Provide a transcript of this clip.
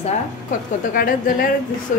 खतखतो काडत जाल्यार.